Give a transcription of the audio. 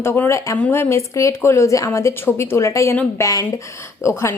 তখন ওরা এমনভাবে মেস ক্রিয়েট করলো যে আমাদের ছবি তোলাটাই যেন ব্যান্ড ওখানে।